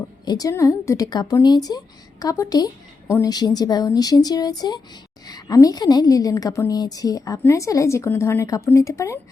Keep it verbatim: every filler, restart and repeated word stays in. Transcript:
এর জন্য দুটি কাপড় নিয়েছি। কাপড়টি উনিশ ইঞ্চি বাই উনিশ ইঞ্চি রয়েছে। আমি এখানে লিলেন কাপড় নিয়েছি, আপনারা চাইলে যে কোনো ধরনের কাপড় নিতে পারেন।